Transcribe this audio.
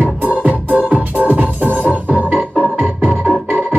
(no speech)